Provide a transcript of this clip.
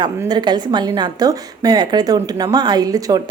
అందరూ కలిసి మళ్ళీ నాతో మేము ఎక్కడైతే ఉంటున్నామో ఆ ఇల్లు.